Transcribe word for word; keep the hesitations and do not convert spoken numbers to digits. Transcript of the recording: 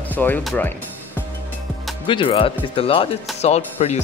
Soil brine. Gujarat is the largest salt producer.